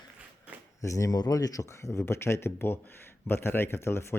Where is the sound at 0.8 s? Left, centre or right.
Left.